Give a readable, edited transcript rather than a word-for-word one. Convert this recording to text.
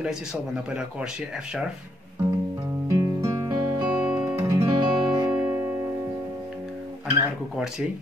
यसलाई चाहिँ सबभन्दा पहिला कर्ड चाहिँ एफ शार्प अनि अर्को कर्ड चाहिँ।